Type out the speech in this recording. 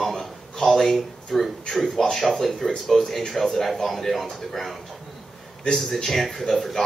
Calling through truth while shuffling through exposed entrails that I vomited onto the ground. This is a chant for the forgotten.